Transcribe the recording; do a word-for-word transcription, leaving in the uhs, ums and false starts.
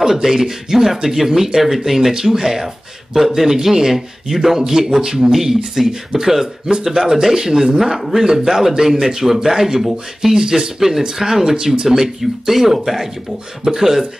Validated, you have to give me everything that you have. But then again, you don't get what you need, see, because Mister Validation is not really validating that you are valuable. He's just spending time with you to make you feel valuable, because